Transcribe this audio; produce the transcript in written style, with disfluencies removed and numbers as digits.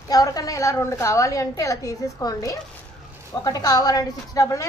ఎవరికన్నా ఇలా రెండు కావాలి అంటే ఇలా తీసేసుకోండి. ఒకటి కావాలంటే 699.